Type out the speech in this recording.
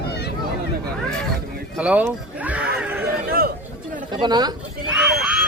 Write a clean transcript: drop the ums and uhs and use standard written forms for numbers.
Hello, చెప్పనా?